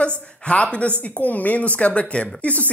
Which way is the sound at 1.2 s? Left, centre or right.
Left.